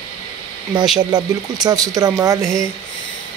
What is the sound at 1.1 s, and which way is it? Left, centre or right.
Speech, centre.